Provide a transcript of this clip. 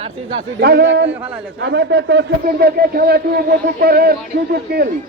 কারণ আমাদের দর্শকবৃন্দকে খেলাটি উপভোগ করার সুযোগ দিন।